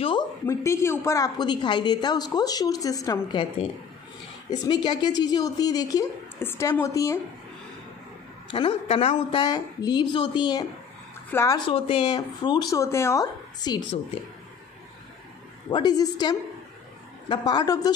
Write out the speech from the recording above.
जो मिट्टी के ऊपर आपको दिखाई देता है उसको शूट सिस्टम कहते हैं। इसमें क्या क्या चीज़ें होती हैं देखिए, स्टेम होती हैं, है ना, तना होता है, लीव्स होती हैं, फ्लावर्स होते हैं, फ्रूट्स होते हैं और सीड्स होते हैं। What is stem? The part of the